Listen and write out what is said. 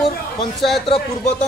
ପଞ୍ଚାୟତର ପୂର୍ବତନ।